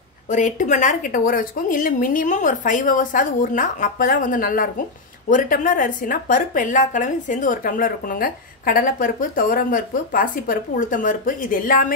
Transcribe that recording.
ஒரு 8 மணி நேரம் கிட்ட ஊற வச்சுக்கோங்க. இல்லை மினிமம் ஒரு 5 ஹவர்ஸாவது ஊறினா அப்போ தான் வந்து நல்லாயிருக்கும். ஒரு டம்ளர் அரிசினா பருப்பு எல்லா கலவையும் சேர்ந்து ஒரு டம்ளர் இருக்கணுங்க. கடலைப்பருப்பு, துவரம் பருப்பு, பாசிப்பருப்பு, உளுத்தம் பருப்பு இது எல்லாமே.